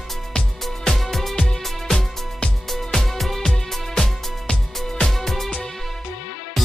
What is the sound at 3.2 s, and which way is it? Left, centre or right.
Music, centre.